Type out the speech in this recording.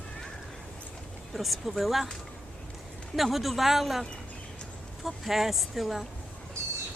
Розповела, нагодувала, попестила.